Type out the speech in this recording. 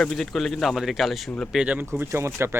Visit করলে কিন্তু আমাদের এই কালেকশনগুলো পেয়ে যাবেন খুবই চমৎকার।